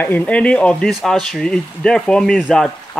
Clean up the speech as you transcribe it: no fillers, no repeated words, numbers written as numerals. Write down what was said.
In any of these arteries, it therefore means that